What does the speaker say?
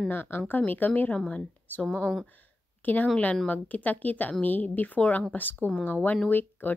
Na ang kami kami raman. So maong kinahanglan magkita-kita mi before ang Pasko, mga one week or.